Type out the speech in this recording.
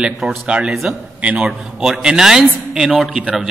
Electrodes called as anode, और anions anode की तरफ।